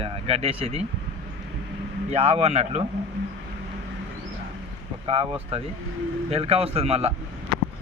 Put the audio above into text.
గడ్డేసేది. ఈ ఆవు అన్నట్లు ఒక ఆవు వస్తుంది, ఎలుక వస్తుంది మళ్ళా.